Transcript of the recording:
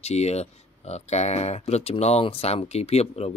ជាការរឹតចំណងសាមគ្គីភាពរ